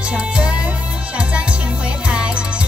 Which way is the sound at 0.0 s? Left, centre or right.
Right.